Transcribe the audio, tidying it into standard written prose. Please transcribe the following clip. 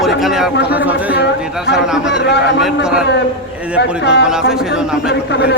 পরীক্ষা নেওয়ার কথা চলছে, যেটার কারণে আমাদেরকে টার্মিনেট করার এই যে পরিকল্পনা আছে, সেজন্য আমরা একত্রিত।